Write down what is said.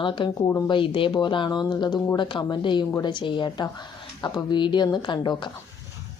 നിങ്ങളൊക്കെ കൂടുമ്പോൾ ഇതേപോലാണോ എന്നുള്ളതും കൂടെ കമൻറ്റ് ചെയ്യും കൂടെ ചെയ്യാം കേട്ടോ. അപ്പോൾ വീഡിയോ ഒന്ന് കണ്ടുനോക്കാം.